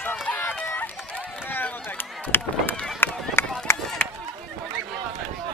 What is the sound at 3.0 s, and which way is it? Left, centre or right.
Run, left.